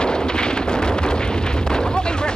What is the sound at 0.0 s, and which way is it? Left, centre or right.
Artillery fire, left.